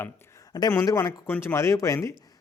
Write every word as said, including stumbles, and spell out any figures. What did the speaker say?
అంటే ముందుగా మనకు కొంచెం అరిగిపోయింది.